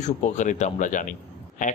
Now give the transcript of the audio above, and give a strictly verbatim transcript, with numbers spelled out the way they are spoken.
উপকারিতা আমরা জানি। এক।